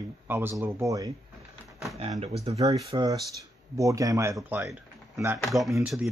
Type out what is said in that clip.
I was a little boy, and it was the very first board game I ever played, and that got me into the